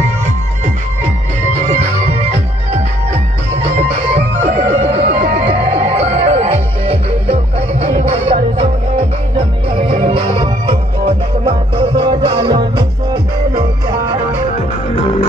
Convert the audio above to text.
(no speech)